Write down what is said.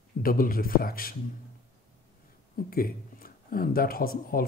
Double refraction. Okay, and that has